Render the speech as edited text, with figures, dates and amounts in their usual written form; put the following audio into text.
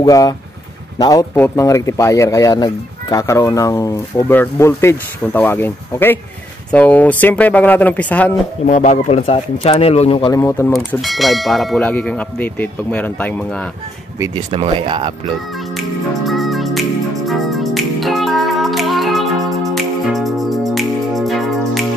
Na output ng rectifier, kaya nagkakaroon ng over voltage kung tawagin. Okay? So, siyempre bago natin umpisahan, yung mga bago pa lang sa ating channel, huwag niyo kalimutan mag-subscribe para po lagi kayong updated pag mayroon tayong mga videos na mga i-upload.